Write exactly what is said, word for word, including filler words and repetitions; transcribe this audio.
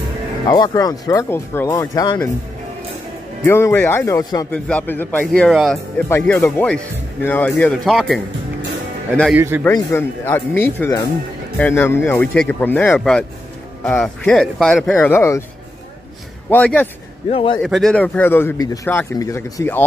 I walk around in circles for a long time, and the only way I know something's up is if I hear, uh, if I hear the voice, you know, I hear the talking, and that usually brings them, uh, me to them, and then, you know, we take it from there. But, uh, shit, if I had a pair of those, well, I guess, you know what, if I did have a pair of those, it'd be distracting because I could see all.